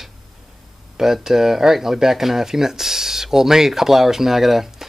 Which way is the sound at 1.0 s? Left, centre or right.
Centre.